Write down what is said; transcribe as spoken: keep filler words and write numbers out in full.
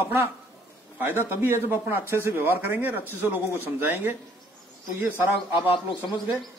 अपना फायदा तभी है जब अपना अच्छे से व्यवहार करेंगे और अच्छे से लोगों को समझाएंगे। तो ये सारा अब आप लोग समझ गए।